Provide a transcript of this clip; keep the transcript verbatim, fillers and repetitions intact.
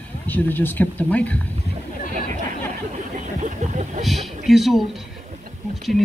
I should have just kept the mic. Gizold.